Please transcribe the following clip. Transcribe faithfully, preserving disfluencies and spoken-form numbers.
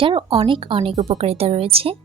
এটার অনেক অনেক উপকারিতা রয়েছে।